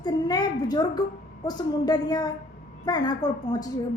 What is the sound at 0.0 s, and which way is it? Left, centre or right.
A woman's voice, centre.